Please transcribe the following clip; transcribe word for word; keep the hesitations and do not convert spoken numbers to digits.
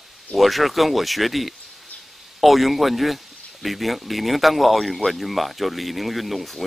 我是跟我学弟，奥运冠军李宁，李宁当过奥运冠军吧？就李宁运动服。